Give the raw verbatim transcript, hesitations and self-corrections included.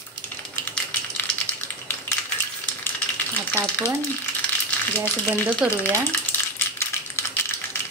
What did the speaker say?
आता आपण गॅस बंद करूया.